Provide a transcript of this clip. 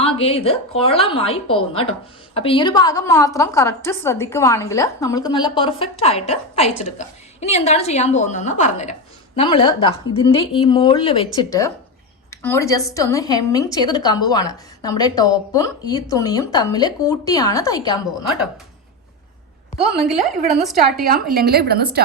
ആകെ ഇത് കുളമായി പോകുന്നു കേട്ടോ. അപ്പൊ ഈ ഒരു ഭാഗം മാത്രം കറക്റ്റ് ശ്രദ്ധിക്കുവാണെങ്കിൽ നമ്മൾക്ക് നല്ല പെർഫെക്റ്റ് ആയിട്ട് തയ്ച്ചെടുക്കാം. ഇനി എന്താണ് ചെയ്യാൻ പോകുന്നതെന്ന് പറഞ്ഞുതരാം. നമ്മൾ ദാ ഇതിന്റെ ഈ മുകളിൽ വെച്ചിട്ട് അങ്ങോട്ട് ജസ്റ്റ് ഒന്ന് ഹെമ്മിങ് ചെയ്തെടുക്കാൻ പോവാണ്. നമ്മുടെ ടോപ്പും ഈ തുണിയും തമ്മിൽ കൂട്ടിയാണ് തയ്ക്കാൻ പോകുന്നത് കേട്ടോ. ഒന്നെങ്കിൽ ഇവിടെ നിന്ന് സ്റ്റാർട്ട് ചെയ്യാം, ഇല്ലെങ്കിൽ ഇവിടെ നിന്ന് സ്റ്റാർട്ട്.